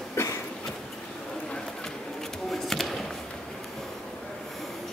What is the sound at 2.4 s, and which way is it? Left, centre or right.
Chop, centre.